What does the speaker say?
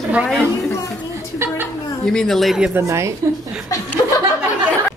Why do you want me to bring that? You mean the lady of the night?